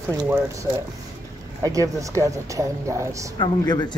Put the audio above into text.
Definitely worth it. I give this guy a 10, guys. I'm gonna give it